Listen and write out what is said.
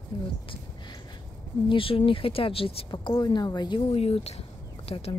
Вот. Не хотят жить спокойно, воюют, куда там.